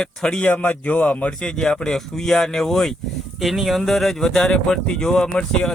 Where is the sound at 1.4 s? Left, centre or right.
Centre.